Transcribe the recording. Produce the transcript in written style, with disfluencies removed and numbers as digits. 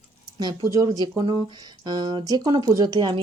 পুজোর যে কোনো পুজোতে আমি।